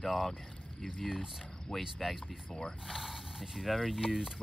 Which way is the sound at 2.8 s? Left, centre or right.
Centre.